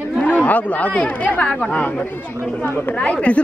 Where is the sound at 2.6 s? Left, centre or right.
Left.